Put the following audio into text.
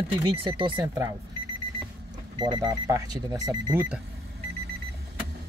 120 setor central. Bora dar uma partida nessa bruta.